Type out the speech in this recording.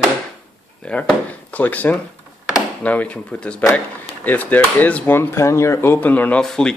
There, clicks in. Now we can put this back. If there is one pannier open or not fully